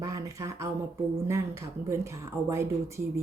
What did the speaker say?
บ้านนะคะ เอามาปูนั่งค่ะเพื่อนๆค่ะเอาไว้ดูทีวี